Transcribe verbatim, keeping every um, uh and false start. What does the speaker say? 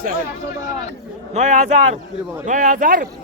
নয় হাজার, নয় হাজার।